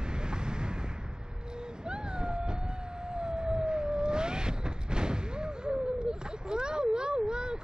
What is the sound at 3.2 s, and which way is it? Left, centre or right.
Vehicle, right.